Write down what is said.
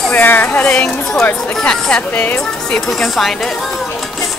We're heading towards the cat cafe, see if we can find it.